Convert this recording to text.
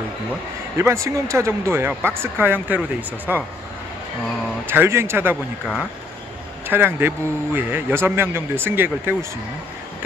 있고요. 일반 승용차 정도예요. 박스카 형태로 돼 있어서 자율주행차다 보니까 차량 내부에 6명 정도의 승객을 태울 수 있는.